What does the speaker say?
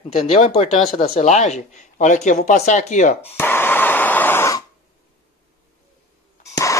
Entendeu a importância da selagem? Olha aqui, eu vou passar aqui, ó.